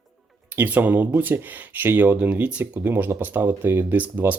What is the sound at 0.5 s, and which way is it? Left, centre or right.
Speech, right.